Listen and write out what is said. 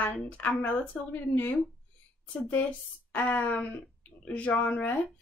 And I'm relatively new to this genre.